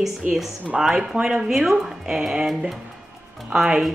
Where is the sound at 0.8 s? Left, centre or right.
Centre.